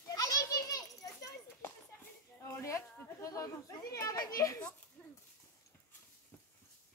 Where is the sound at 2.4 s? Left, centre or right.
Left.